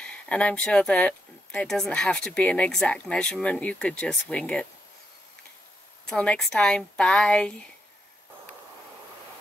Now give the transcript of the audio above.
And I'm sure that it doesn't have to be an exact measurement, you could just wing it. Till next time, bye!